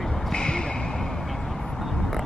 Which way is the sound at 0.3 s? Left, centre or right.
Left.